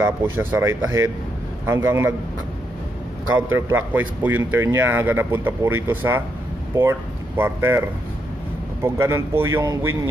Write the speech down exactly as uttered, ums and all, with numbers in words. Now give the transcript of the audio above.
Po siya sa right ahead hanggang nag counterclockwise po yung turn niya hanggang napunta po rito sa fourth quarter. Kapag ganun po yung wind.